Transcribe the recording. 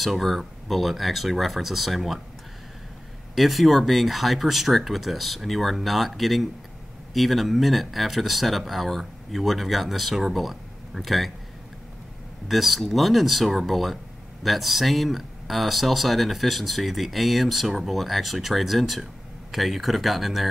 Silver bullet actually reference the same one. If you are being hyper strict with this and you are not getting even a minute after the setup hour, you wouldn't have gotten this silver bullet. Okay? This London silver bullet, that same sell side inefficiency, the AM silver bullet actually trades into. Okay, you could have gotten in there.